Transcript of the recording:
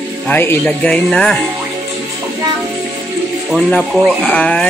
Ay ilagay na. Una po ay